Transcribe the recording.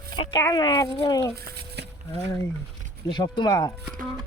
কাকা আমার জমি। সব তোমার?